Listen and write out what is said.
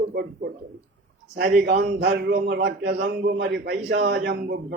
కొట్టుకుంటుంది. సరిగాంధర్వము రాక్షసంబు మరి పైశాచంబు.